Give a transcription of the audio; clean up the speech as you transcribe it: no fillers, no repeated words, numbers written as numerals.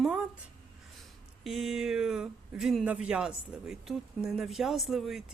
Аромат, і він нав'язливий. Тут не нав'язливий.